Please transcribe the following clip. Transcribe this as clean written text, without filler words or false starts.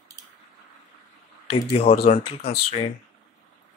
Take the horizontal constraint.